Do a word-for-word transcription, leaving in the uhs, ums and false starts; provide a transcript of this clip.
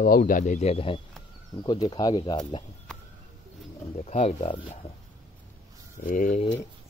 और डाले दे रहे हैं, उनको दिखा के डाल रहे हैं, दिखा के डाल रहे हैं। ए।